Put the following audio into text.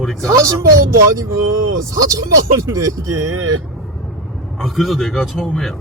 보니까 40만 원도 아니고 4천만 원인데 이게. 아, 그래서 내가 처음에.